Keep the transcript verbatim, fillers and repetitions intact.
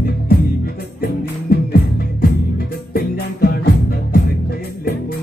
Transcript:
ഈ വിധത്തിൽ നിന്നെ ജീവിതത്തിൽ ഞാൻ കാണാത്ത കാഴ്ചയല്ലേ.